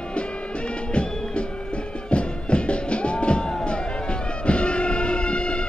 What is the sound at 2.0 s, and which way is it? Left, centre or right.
Music, left.